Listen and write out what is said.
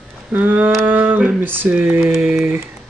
Let me see.